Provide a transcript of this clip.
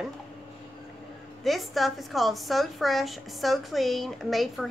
This stuff is called So Fresh, So Clean, made for